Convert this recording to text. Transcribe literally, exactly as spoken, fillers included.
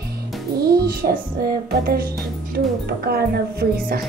И сейчас подожду, пока она высохнет.